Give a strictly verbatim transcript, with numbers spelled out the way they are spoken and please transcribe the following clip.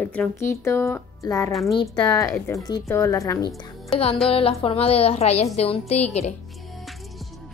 El tronquito, la ramita, el tronquito, la ramita. Dándole la forma de las rayas de un tigre.